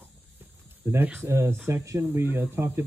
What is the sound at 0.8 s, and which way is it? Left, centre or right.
A man's voice, right.